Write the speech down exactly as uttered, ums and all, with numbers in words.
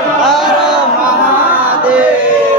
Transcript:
Har Mahadev.